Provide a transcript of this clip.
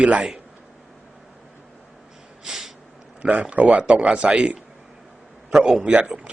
ไล นะเพราะว่าต้องอาศัย พระองค์ญาติ